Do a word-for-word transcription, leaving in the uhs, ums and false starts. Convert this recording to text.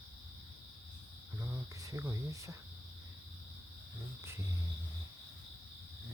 이렇게 쉬고 있어. 그렇지.